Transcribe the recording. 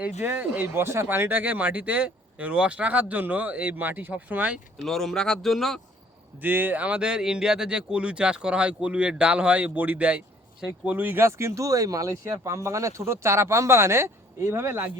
এই যে এই বর্ষার পানিটাকে মাটিতে রস রাখার জন্য, এই মাটি সবসময় নরম রাখার জন্য, যে আমাদের ইন্ডিয়াতে যে কলুই চাষ করা হয়, কলুইয়ের ডাল হয়, বড়ি দেয়, সেই কলুই গাছ কিন্তু এই মালয়েশিয়ার পাম বাগানে, ছোট চারা পাম বাগানে এইভাবে লাগিয়ে।